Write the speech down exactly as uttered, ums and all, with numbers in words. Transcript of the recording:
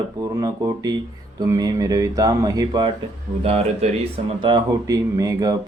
पूर्ण कोटी तुम्ही मिरविता महिपाट. उदार तरी समता होटी मेघ.